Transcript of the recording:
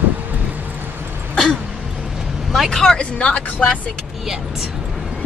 My car is not a classic yet.